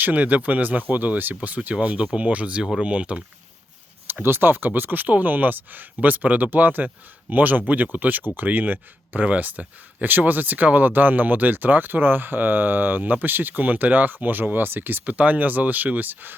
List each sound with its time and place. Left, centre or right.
0.0 s speech: right
4.0 s speech: right